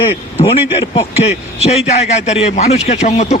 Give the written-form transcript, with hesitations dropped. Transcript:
ধনীদের পক্ষে, সেই জায়গায় দাঁড়িয়ে মানুষকে সংহত।